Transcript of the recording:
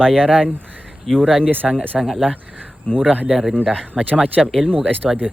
Bayaran yuran dia sangat-sangatlah murah dan rendah. Macam-macam ilmu kat situ ada.